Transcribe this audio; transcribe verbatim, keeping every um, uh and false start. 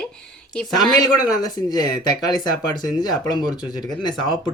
இப்போ சமையல் கூட நான் தான் செஞ்சேன். தக்காளி சாப்பாடு செஞ்சு அப்பளம் பொரிச்சு வச்சிருக்கேன். நான் சாப்பிட்டு.